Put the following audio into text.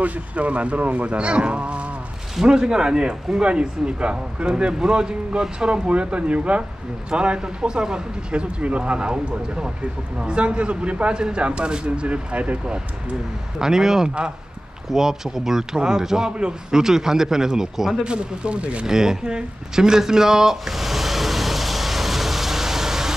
집수정을 만들어 놓은 거잖아요. 무너진 건 아니에요. 공간이 있으니까. 그런데 무너진 것처럼 보였던 이유가 전화했던 토사와 흙이 계속 지금 일로 다 나온 거죠. 거기서 막혀 있었구나. 이 상태에서 물이 빠지는지 안 빠지는지를 봐야 될 것 같아요. 아니면 고압 저거 물 틀어보면 되죠. 고압을 여기서 요쪽에 반대편에서 놓고. 반대편 놓고 쏘면 되겠네요. 예. 오케이. 준비됐습니다.